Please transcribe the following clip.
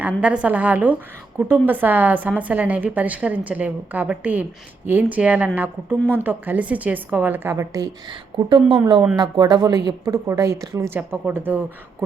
అందరి సలహాలు కుటుంబ సమస్యలు అనేవి పరిష్కరించలేవు. కాబట్టి ఏం చేయాలన్నా కుటుంబంతో కలిసి చేసుకోవాలి. కాబట్టి కుటుంబంలో ఉన్న గొడవలు ఎప్పుడు కూడా ఇతరులకు చెప్పకూడదు.